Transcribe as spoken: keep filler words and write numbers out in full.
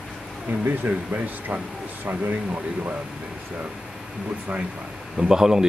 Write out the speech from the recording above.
In business, very strugg- struggling already, well, it's a good sign. But how long they?